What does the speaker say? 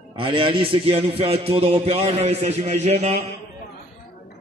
Allez, Alice qui va nous faire un tour de repérage avec sa jument jeune.